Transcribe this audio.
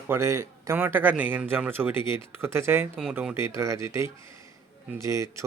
পরে তেমন একটা কাজ নেই। এখানে যে আমরা ছবিটাকে এডিট করতে চাই, তো মোটামুটি এটার কাজ এটাই যে।